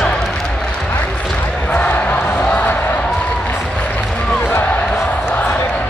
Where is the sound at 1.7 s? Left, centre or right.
Left.